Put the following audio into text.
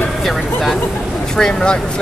Get rid of that. 3M light.